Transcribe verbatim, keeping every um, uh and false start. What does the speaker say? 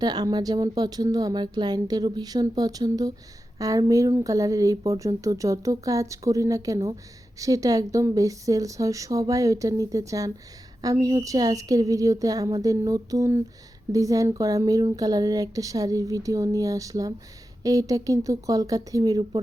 আমার যেমন পছন্দ, আমার ক্লায়েন্টদেরও ভীষণ পছন্দ। আর মেরুন কালারের এই পর্যন্ত যত কাজ করি না কেন সেটা একদম বেস্ট সেলস হয়, সবাই ওইটা নিতে চান। আমি হচ্ছে আজকের ভিডিওতে আমাদের নতুন ডিজাইন করা মেরুন কালারের একটা শাড়ির ভিডিও নিয়ে আসলাম। এইটা কিন্তু কলকা থিমের উপর।